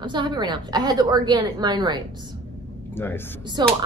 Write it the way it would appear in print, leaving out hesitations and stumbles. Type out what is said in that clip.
I'm so happy right now. I had the organic Mindwrapes. Nice. So